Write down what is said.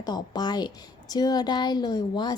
ต่อไป เชื่อได้เลยว่า